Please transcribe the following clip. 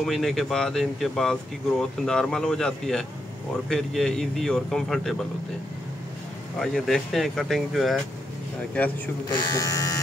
महीने के बाद इनके बाल्स की ग्रोथ नॉर्मल हो जाती है और फिर ये इजी और कंफर्टेबल होते हैं। आइए देखते हैं कटिंग जो है कैसे शुरू करते हैं।